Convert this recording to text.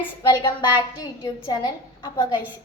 Welcome back to YouTube channel. അപ്പോൾ guys,